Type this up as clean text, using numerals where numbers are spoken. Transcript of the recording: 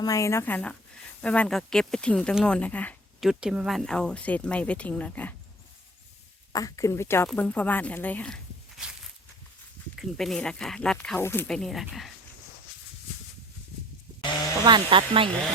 ไม้เนาะค่ะเนาะแม่บ้านก็เก็บไปทิ้งตรงโน้นนะคะ จุดที่แม่บ้านเอาเศษไม้ไปทิ้งนะคะ ปะขึ้นไปจอบเบิ้งพ่อบ้านกันเลยค่ะ ขึ้นไปนี่แหละค่ะลัดเขาขึ้นไปนี่แหละค่ะ พ่อบ้านตัดไม้อยู่ค่ะ